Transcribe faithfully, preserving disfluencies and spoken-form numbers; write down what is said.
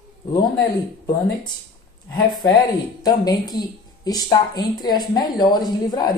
Lonely Planet refere também que está entre as melhores livrarias.